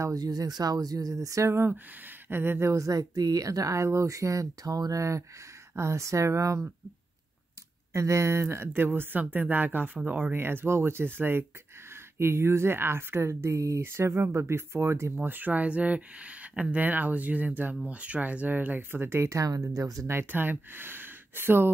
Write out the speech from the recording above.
I was using. So I was using the serum, and then there was like the under eye lotion, toner, serum, and then there was something that I got from The Ordinary as well, which is like you use it after the serum but before the moisturizer. And then I was using the moisturizer like for the daytime, and then there was the nighttime. So